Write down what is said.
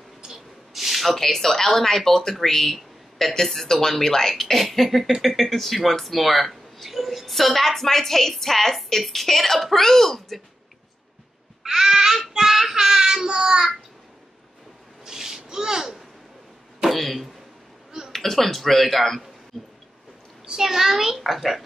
Okay, so Elle and I both agree that this is the one we like. She wants more. So that's my taste test. It's kid approved. I have more. This one's really good. Say, Mommy? Okay.